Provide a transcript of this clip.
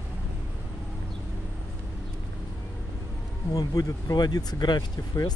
Вон будет проводиться граффити-фест.